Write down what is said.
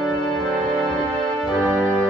(no speech)